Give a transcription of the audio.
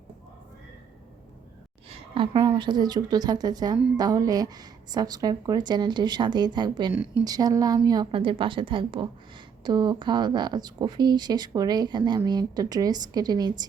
আপনারা আমার সাথে যুক্ত থাকতে চান তাহলে সাবস্ক্রাইব করে চ্যানেলটির সাথেই থাকবেন। ইনশাআল্লাহ আমিও আপনাদের পাশে থাকব। তো খাওয়া দাওয়া কফি শেষ করে এখানে আমি একটা ড্রেস কেটে নিচ্ছি।